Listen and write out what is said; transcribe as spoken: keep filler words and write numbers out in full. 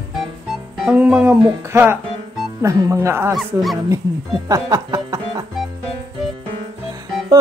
Ang mga mukha ng mga aso namin.